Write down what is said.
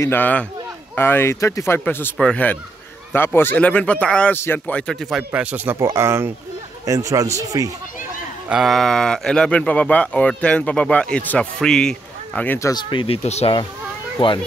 Na ay 35 pesos per head. Tapos 11 pataas, yan po ay 35 pesos na po ang entrance fee. 11 pababa or 10 pababa, it's a free ang entrance fee dito sa Kwan.